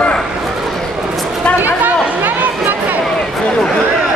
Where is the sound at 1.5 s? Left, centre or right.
Right.